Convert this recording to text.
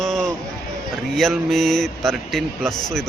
Realme 13 plus ಇದು.